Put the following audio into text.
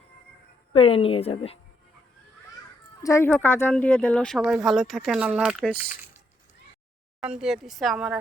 পেড়ে নিয়ে যাবে। যাই হোক, আজান দিয়ে দিল। সবাই ভালো থাকেন, আল্লাহ হাফেজ। আজান দিয়ে দিছে আমার।